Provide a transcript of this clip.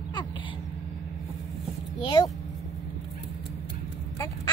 You.